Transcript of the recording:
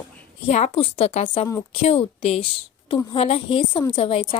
ह्या पुस्तकाचा मुख्य उद्देश तुम्हाला हे समजवायचा.